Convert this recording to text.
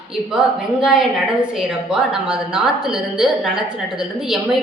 இப்போ வெங்காயம் நடவு செய்கிறப்போ நம்ம அதை நாற்றுலேருந்து நனைச்சி நட்டதுலேருந்து எம்ஐ.